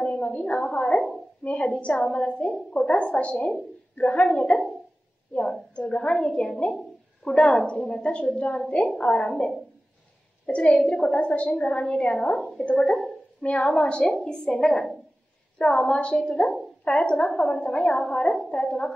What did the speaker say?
මගින් ආහාර මේ හැදිච්ච ආමලසේ කොටස් වශයෙන් ග්‍රහණියට යනවා. එතකොට ග්‍රහණිය කියන්නේ කුඩා ආන්ත්‍රය නැත්නම් ක්ෂුද්‍රාන්ත්‍රයේ ආරම්භය. එතකොට මේ විදිහට කොටස් වශයෙන් ග්‍රහණියට යනවා. එතකොට මේ ආමාශය හිස් වෙන්න ගන්නවා. එතකොට ආමාශය තුල පැය 3ක් පමණ තමයි ආහාර පැය 3ක්.